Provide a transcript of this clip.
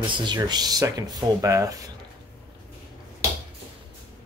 This is your second full bath.